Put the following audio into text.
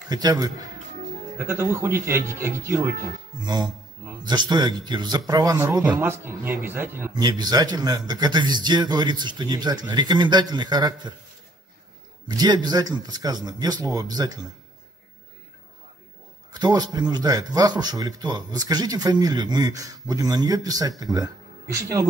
Хотя бы. Так это вы ходите, агитируете. Ну, за что я агитирую? За права народа? Маски не обязательно. Не обязательно. Так это везде говорится, что не обязательно. Рекомендательный характер. Где обязательно-то сказано? Где слово обязательно? Кто вас принуждает? Вахрушев или кто? Вы скажите фамилию, мы будем на нее писать тогда. Пишите на.